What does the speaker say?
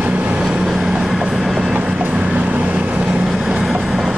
(no speech)